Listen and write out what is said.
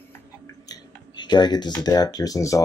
You gotta get this adapter since it's all